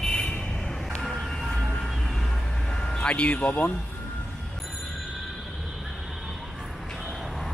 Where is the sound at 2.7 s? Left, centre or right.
Centre.